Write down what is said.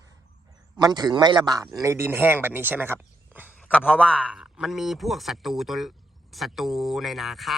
มันถึงไม่ระบาดในดินแห้งแบบนี้ใช่ไหมครับ ก็เพราะว่ามันมีพวกศัตรูในนาข้าว